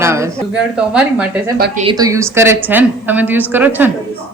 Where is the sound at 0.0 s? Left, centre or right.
Centre.